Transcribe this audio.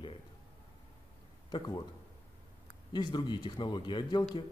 Так вот, есть другие технологии отделки.